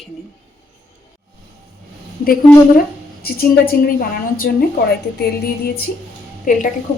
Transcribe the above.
নিন। দেখুন বন্ধুরা, চিচিঙ্গা চিংড়ি বানানোর জন্য কড়াইতে তেল দিয়ে দিয়েছি। তেলটাকে খুব